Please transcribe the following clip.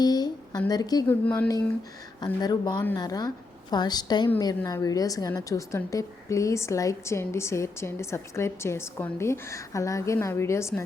అందరికీ good morning. అందరూ బాగున్నారా? ఫస్ట్ టైం మీరు నా వీడియోస్ కనుక చూస్తుంటే ప్లీజ్ లైక్ చేయండి, షేర్ చేయండి, సబ్స్క్రైబ్ చేసుకోండి. అలాగే నా వీడియోస్.